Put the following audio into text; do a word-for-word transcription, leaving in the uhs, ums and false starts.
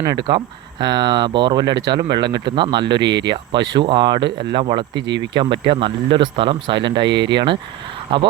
എടുക്കാം. ബോർവെൽ അടിച്ചാലും വെള്ളം കിട്ടുന്ന നല്ലൊരു ഏരിയ. പശു, ആട് എല്ലാം വളർത്തി ജീവിക്കാൻ പറ്റിയ നല്ലൊരു സ്ഥലം, സൈലന്റായ ഏരിയയാണ്. അപ്പോൾ.